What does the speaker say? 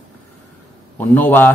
O no va.